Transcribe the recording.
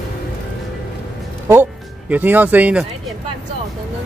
哦，有听到声音了。来点伴奏，等等。